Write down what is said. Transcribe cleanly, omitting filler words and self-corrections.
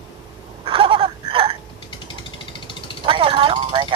เข้าใจไหม ไม่